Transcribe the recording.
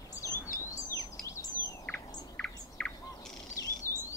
(no speech)